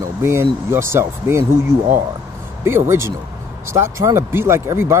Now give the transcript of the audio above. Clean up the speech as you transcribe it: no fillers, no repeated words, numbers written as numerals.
Being yourself, being who you are. Be original. Stop trying to be like everybody.